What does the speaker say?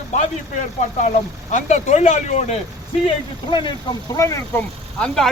பாதிப்பு ஏற்பட்டாலும் அந்த தொழிலாளியோடு சிஐடி துணை நிற்கும், துணை நிற்கும். அந்த.